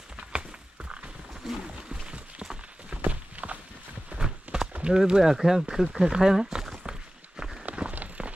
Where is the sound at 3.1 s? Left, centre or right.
Right.